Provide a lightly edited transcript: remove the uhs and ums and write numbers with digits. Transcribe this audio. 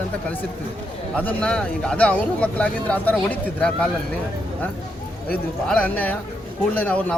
ಅಂತ ಕಳಿಸಿರ್ತೀವಿ. ಅದನ್ನು ಈಗ ಅದೇ ಅವರು ಮಕ್ಕಳಾಗಿದ್ರೆ ಆ ಥರ ಹೊಡಿತಿದ್ರ ಕಾಲಲ್ಲಿ? ಇದು ಭಾಳ ಅನ್ಯಾಯ. ಕೂಡಲೇ ಅವ್ರನ್ನ.